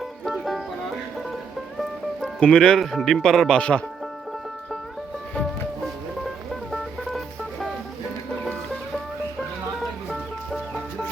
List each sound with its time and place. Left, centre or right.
0.3 s music: centre
2.2 s speech: centre
2.8 s speech: centre; by 3.8 s left